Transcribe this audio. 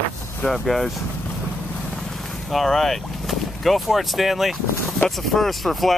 Good job, guys. All right. Go for it, Stanley. That's a first for flat.